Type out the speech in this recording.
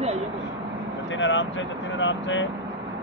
जतिन आराम से, जतिन आराम से।